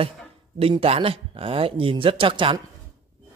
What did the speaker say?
Đinh tán này, đấy, nhìn rất chắc chắn.